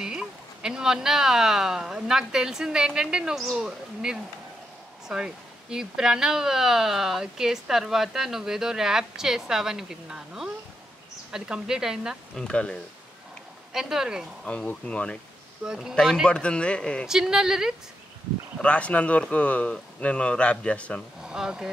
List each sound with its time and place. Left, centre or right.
0.0 s speech: centre
12.4 s speech: centre
13.7 s speech: centre
14.4 s speech: centre
15.6 s speech: centre
15.9 s speech: centre
17.0 s speech: centre
18.6 s speech: centre
21.2 s speech: centre